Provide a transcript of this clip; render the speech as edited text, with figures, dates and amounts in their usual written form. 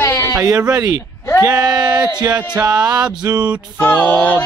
Are you ready? Get your tabs out for